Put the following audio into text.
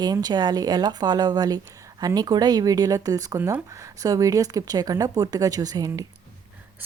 ఏం చేయాలి, ఎలా ఫాలో అవ్వాలి అన్నీ కూడా ఈ వీడియోలో తెలుసుకుందాం. So video skip చేయకుండా పూర్తిగా చూసేయండి.